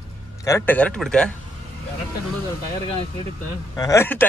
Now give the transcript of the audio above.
Correct correct ಬಿಡ್ಕ. Correct ಬಿಡುದು, tyre straight ಇತ್ತ.